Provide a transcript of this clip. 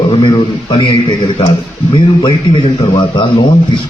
మీరు పని అయిపోయింది కాదు. మీరు బయటికి వెళ్ళిన తర్వాత లోన్ తీసుకు.